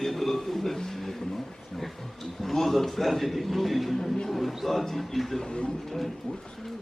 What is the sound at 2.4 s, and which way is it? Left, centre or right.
A man's voice, centre.